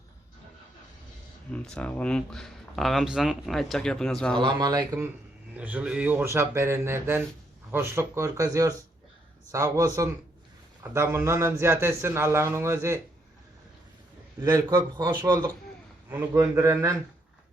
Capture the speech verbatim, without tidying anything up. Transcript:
Sag boluň. Agam, siziň aýtjak gapiňiz barmy? Salam aleyküm. Şu öýi gurşap berenlerden hoşluk görkeziyoruz. Sag bolsun. Adamından hem ziyat etsin Allah'ın özü. Bizler köp hoş olduk bunu gönderenden.